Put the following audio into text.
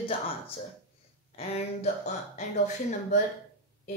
The answer, and option number A.